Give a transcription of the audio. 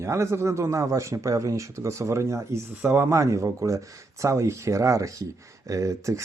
Ale ze względu na właśnie pojawienie się tego Sovereigna i załamanie w ogóle całej hierarchii tych